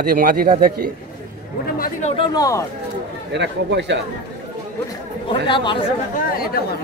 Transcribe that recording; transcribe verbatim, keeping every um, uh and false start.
মাদিটা দেখি। ওটা মাদি না, ওটাও নর। এটা ক পয়সা? ওটা বারোশো টাকা, এটা।